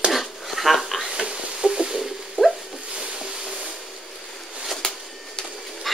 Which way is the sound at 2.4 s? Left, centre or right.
Right.